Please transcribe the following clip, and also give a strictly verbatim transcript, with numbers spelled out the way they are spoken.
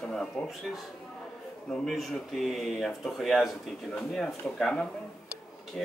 Με απόψεις. Νομίζω ότι αυτό χρειάζεται η κοινωνία, αυτό κάναμε. Και